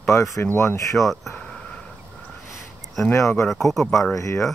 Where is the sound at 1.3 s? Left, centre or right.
Centre.